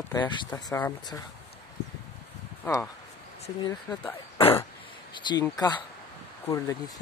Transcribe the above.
Peszta samca. O, się niewiele latają. Ścinka. Kurde, nic.